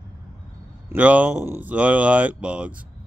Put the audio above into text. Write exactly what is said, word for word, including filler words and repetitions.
Drones are like bugs.